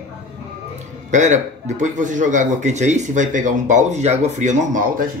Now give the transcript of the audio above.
Galera, depois que você jogar água quente aí, você vai pegar um balde de água fria normal, tá, gente?